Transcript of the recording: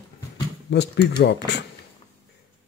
must be dropped.